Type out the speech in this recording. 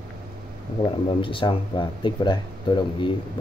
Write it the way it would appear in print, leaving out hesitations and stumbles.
Các bạn bấm chữ xong và tích vào đây, tôi đồng ý.